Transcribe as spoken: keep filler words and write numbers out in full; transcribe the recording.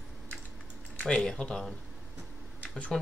Wait, hold on. Which one?